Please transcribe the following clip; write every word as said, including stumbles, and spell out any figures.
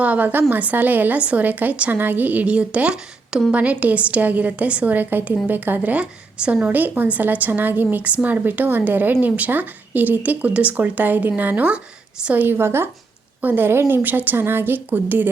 ಆವಾಗ ಮಸಾಲೆ ಎಲ್ಲ ಸೋರೆಕಾಯಿ ಚೆನ್ನಾಗಿ ಹಿಡಿಯುತ್ತೆ, ತುಂಬಾ ಟೇಸ್ಟಿಯಾಗಿರುತ್ತೆ ಸೋರೆಕಾಯಿ ತಿನ್ನಬೇಕಾದ್ರೆ. ಸೊ ನೋಡಿ, ಒಂದು ಸಲ ಚೆನ್ನಾಗಿ ಮಿಕ್ಸ್ ಮಾಡಿಬಿಟ್ಟು ಒಂದೆರಡು ನಿಮಿಷ ಈ ರೀತಿ ಕುದಿಸ್ಕೊಳ್ತಾ ಇದ್ದೀನಿ ನಾನು. ಸೊ ಇವಾಗ ಒಂದೆರಡು ನಿಮಿಷ ಚೆನ್ನಾಗಿ ಕುದ್ದಿದೆ.